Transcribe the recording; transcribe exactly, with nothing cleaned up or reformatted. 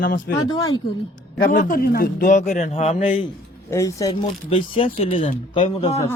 নামাজ পড়ে। দোয়াই করি। আপনি দোয়া করেন। হ্যাঁ, আপনি এই এই চার মুঠ বেচিয়া চলে যান। কয় মুঠ আছে?